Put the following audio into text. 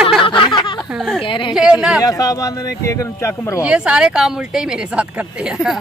कह रहे हैं। ये ना मियां साहब ਆਂਹਦੇ ਨੇ केक ਨੂੰ ਚੱਕ ਮਰਵਾਓ। ये सारे काम उल्टे ही मेरे साथ करते हैं।